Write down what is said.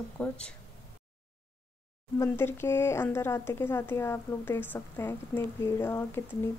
कुछ। मंदिर के अंदर आते के साथ ही आप लोग देख सकते हैं कितनी भीड़ है और कितनी।